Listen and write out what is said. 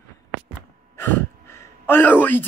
I know what you